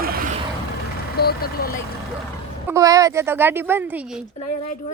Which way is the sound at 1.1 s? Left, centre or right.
Left.